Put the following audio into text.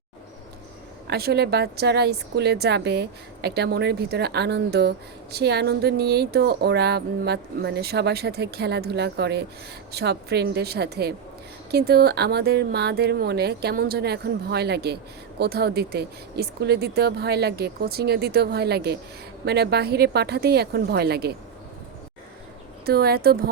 আসলে বাচ্চারা স্কুলে যাবে, একটা মনের ভিতরে আনন্দ, সেই আনন্দ নিয়েই তো ওরা মানে সবার সাথে খেলাধুলা করে, সব ফ্রেন্ডদের সাথে। কিন্তু আমাদের মাদের মনে কেমন যেন এখন ভয় লাগে কোথাও দিতে, স্কুলে দিতেও ভয় লাগে, কোচিংয়ে দিতেও ভয় লাগে, মানে বাহিরে পাঠাতেই এখন ভয় লাগে। তো এত।